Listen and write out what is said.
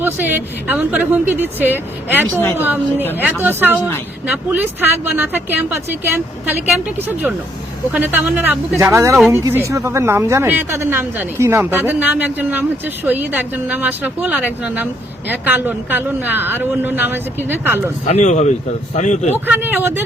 বসে এমন করে হুমকি দিচ্ছে, এত এত সাহস না, পুলিশ থাক বা না থাক, ক্যাম্প আছে, ক্যাম্প, তাহলে ক্যাম্পটা কিসের জন্য? ওখানে তামান্নার আব্বুকে যারা যারা হুমকি দিচ্ছিল তাদের নাম জানেন? হ্যাঁ, তাদের নাম জানি। কি নাম তাদের? তাদের নাম, একজন নাম হচ্ছে শহীদ, একজনের নাম আশরাফুল, আর একজনের নাম কালন, কালন, আর অন্য নাম আছে কি না কালন। স্থানীয়ভাবেই স্থানীয় ওখানে ওদের।